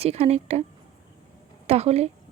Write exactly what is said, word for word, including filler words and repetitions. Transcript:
খানিকটা। তাহলে।